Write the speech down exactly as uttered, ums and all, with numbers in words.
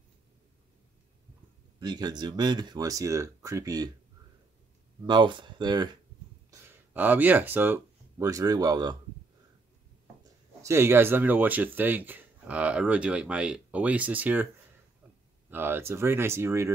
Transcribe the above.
You can zoom in if you wanna see the creepy mouth there. Um, yeah, so it works very well though. So yeah, you guys, let me know what you think. Uh, I really do like my Oasis here. Uh, it's a very nice e-reader.